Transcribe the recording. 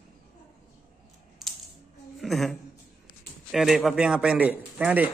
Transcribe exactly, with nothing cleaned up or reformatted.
Tengok dek, papi yang ngapain dek? Tengok dek.